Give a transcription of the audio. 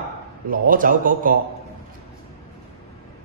攞走嗰個。